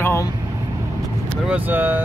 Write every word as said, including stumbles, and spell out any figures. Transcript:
Home. There was a.